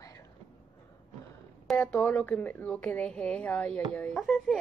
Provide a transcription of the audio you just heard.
Era todo lo que dejé. Ay, ay, ay. No sé si